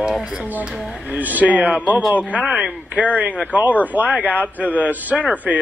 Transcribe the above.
I also love that. You see Momo Kime carrying the Culver flag out to the center field.